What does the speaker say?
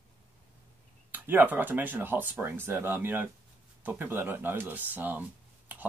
Yeah, I forgot to mention the hot springs that, you know, for people that don't know this, hot